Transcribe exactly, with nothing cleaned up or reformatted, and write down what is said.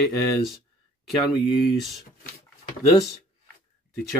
Is, can we use this to charge?